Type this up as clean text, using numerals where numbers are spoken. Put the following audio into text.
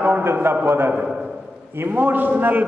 Account இருந்தால் போதாது, emotional.